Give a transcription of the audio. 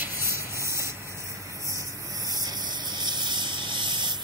(no speech)